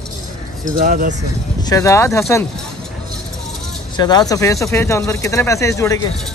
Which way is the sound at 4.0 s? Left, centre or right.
Centre.